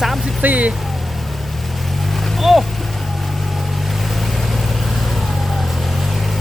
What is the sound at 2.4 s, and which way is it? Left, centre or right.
Vehicle, centre.